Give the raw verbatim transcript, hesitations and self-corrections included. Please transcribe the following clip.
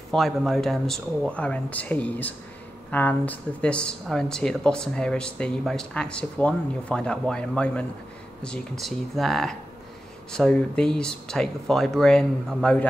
Fibre modems or O N Ts, and this O N T at the bottom here is the most active one, and you'll find out why in a moment, as you can see there. So these take the fibre in, a modem.